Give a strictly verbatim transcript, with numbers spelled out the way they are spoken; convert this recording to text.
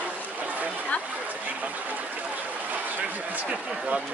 Ja.